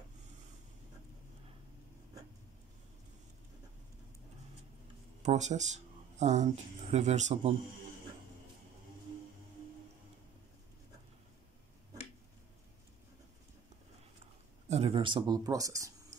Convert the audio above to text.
Process and reversible process.